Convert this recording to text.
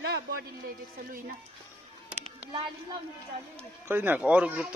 ल बडीले ल्याइदिएको छ लु हिँड। लाली लाउनु। खै यिनीहरूको अरू ग्रुप।